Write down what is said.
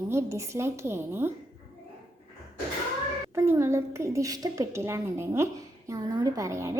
Dislike ചെയ്യണേ. അപ്പോൾ നിങ്ങൾക്ക് ഇത് ഇഷ്ടപ്പെട്ടില്ല എന്നുണ്ടെങ്കിൽ ഞാൻ ഒന്നുകൂടി പറയാണ്.